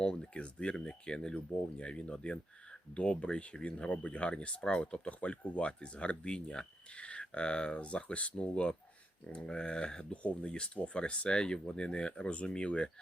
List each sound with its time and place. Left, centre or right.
0.0 s speech: left